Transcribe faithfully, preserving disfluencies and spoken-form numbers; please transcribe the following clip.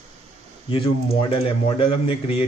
ये जो मॉडल है, मॉडल हमने क्रिएट।